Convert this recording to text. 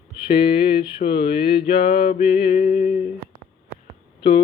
শেষ হয়ে যাবে।